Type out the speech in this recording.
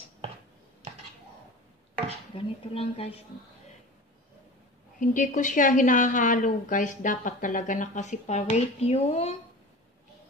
Ganito lang, guys. Hindi ko siya hinahalo, guys. Dapat talaga nakaseparate yung